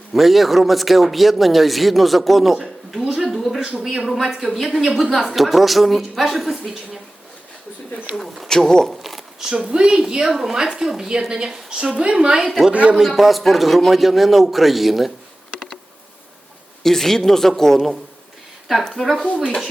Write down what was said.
Ми є громадське об'єднання і згідно закону. Дуже, дуже добре, що ви є громадське об'єднання. Будь ласка, То ваше посвідчення. Чого? Що ви є громадське об'єднання, що ви маєте право От є мій на паспорт представлення громадянина України. І згідно закону. Так, враховуючи.